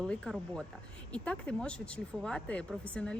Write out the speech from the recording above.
Велика робота. І так ти можеш відшліфувати професіоналізм.